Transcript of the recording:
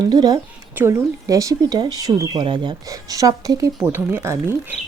বন্ধুরা, চলুন রেসিপিটা শুরু করা যাক। সব থেকে প্রথমে আমি